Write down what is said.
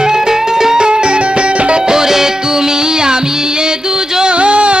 ওরে তুমি আমি এ দুজন।